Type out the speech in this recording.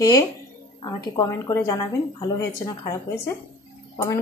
খেয়ে আমাকে কমেন্ট করে জানাবেন ভালো হয়েছে না খারাপ হয়েছে। কমেন্ট।